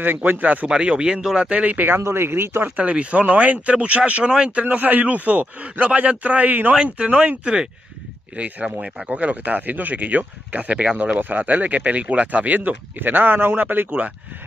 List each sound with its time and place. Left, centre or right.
0.0 s speech: right
0.7 s speech: centre
2.0 s speech: right
2.7 s speech: right
6.7 s speech: right
13.8 s speech: right